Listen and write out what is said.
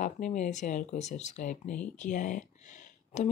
आपने मेरे चैनल को सब्सक्राइब नहीं किया है तो।